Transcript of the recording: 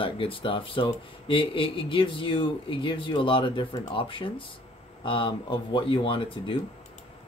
That good stuff. So it gives you a lot of different options of what you want it to do.